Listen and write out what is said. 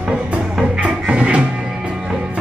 (no speech)